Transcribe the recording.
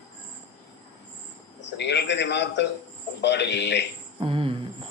സ്ത്രീകൾക്ക് ജമാഅത്ത് പാടില്ലല്ലേ? ഉം.